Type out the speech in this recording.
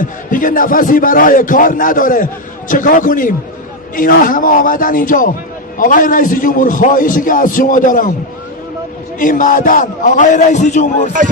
دیگه نفسی برای کار نداره. چه کار کنیم؟ اینا همه آمدن اینجا. آقای رئیس جمهور، خواهشی که از شما دارم، این معدن، آقای رئیس جمهور.